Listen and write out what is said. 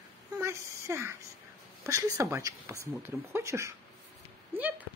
Масясь. Пошли собачку посмотрим, хочешь? Нет?